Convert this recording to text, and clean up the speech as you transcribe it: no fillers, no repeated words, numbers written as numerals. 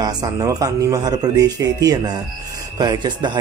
ආසන්නව කන්නිමහර ප්‍රදේශයේ තියෙන පර්චස් 10.